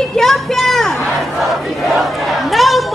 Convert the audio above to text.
Ethiopia! No.